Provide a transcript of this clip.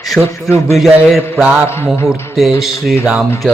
শত্রু বিজয়ের প্রাক মুহূর্তে শ্রী।